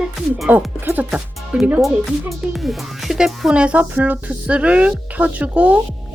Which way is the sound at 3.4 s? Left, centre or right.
Right.